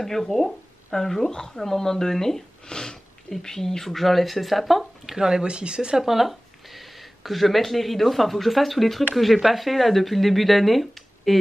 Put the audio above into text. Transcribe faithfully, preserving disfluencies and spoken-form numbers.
Bureau, un jour, à un moment donné. Et puis il faut que j'enlève ce sapin, que j'enlève aussi ce sapin là, que je mette les rideaux, enfin faut que je fasse tous les trucs que j'ai pas fait là depuis le début d'année.